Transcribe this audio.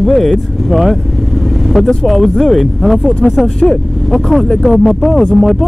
Weird, right? But that's what I was doing, and I thought to myself, shit, I can't let go of my bars on my bike.